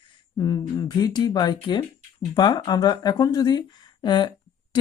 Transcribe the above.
VT by K। বা আমরা এখন যদি